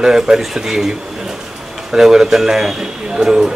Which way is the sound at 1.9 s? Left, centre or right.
Centre.